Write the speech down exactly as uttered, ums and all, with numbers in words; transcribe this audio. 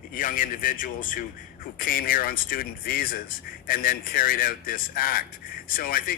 Young individuals who, who came here on student visas and then carried out this act. So I think.